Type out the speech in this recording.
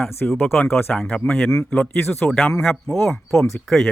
ซื้ออุปกรณ์ก่อสร้างครับมาเห็นรถอีซูซุดำครับโอ้ผมสิเคยเห็น